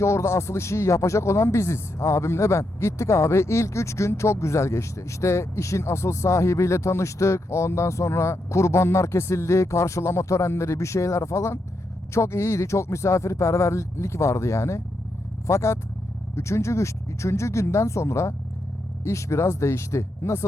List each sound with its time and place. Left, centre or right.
0.0 s speech: left